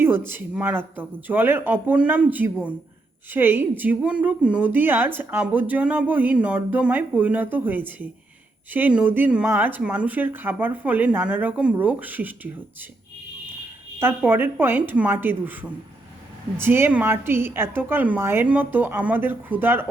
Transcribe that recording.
হচ্ছে মারাত্মক। জলের অপর নাম জীবন। সেই জীবনরূপ নদী আজ আবর্জনাবহী নর্দমায় পরিণত হয়েছে। সেই নদীর মাছ মানুষের খাবার ফলে নানা রকম রোগ সৃষ্টি হচ্ছে। তারপরের পয়েন্ট, মাটি দূষণ। যে মাটি এতকাল মায়ের মতো আমাদের ক্ষুধার।